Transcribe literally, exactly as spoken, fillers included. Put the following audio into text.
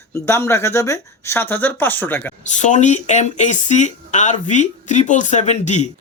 দাম রাখা যাবে সাত হাজার পাঁচশো টাকা। Sony M H C R V triple seven D.